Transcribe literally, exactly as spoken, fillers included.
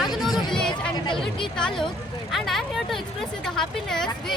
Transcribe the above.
Naganur village and Kalghatgi Taluk, and I am here to express you the happiness. We